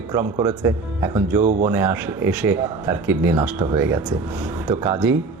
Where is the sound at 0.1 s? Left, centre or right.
Centre.